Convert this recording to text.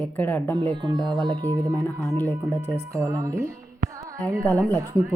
ఎక్కడ అడ్డం లేకుండా, వాళ్ళకి ఏ విధమైన హాని లేకుండా చేసుకోవాలండి. సాయంకాలం లక్ష్మీ.